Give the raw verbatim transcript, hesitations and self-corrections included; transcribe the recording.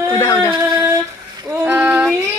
Udah, udah. Uh,